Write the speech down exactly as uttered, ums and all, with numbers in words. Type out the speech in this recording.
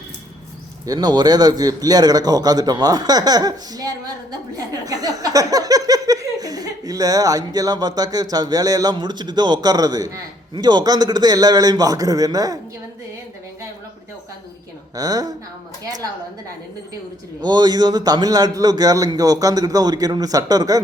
என்ன ஒரே தான் பிள்ளையார் கிடக்க உக்காந்துட்டோமா? பிள்ளையார் மாதிரி இருந்தா பிள்ளையார் கிடக்காத. இல்லை, அங்கெல்லாம் பார்த்தாக்க ச- வேலையெல்லாம் முடிச்சுட்டு தான் உட்கார்றது. இங்கே உக்காந்துக்கிட்டு தான் எல்லா வேலையும் பார்க்கறது. என்ன? இங்க வந்து இந்த வெங்காயம்லாம் இப்படிதான் உட்காந்து உரிக்கணும். ஆ? ஆமா, கேரளாவுல வந்து நான் நின்னுக்கிட்டே உரிச்சிருவேன். ஓ, இது வந்து தமிழ்நாட்டில் கேரளா இங்கே உட்காந்துக்கிட்டு தான் உரிக்கணும்னு சட்டம் இருக்கா?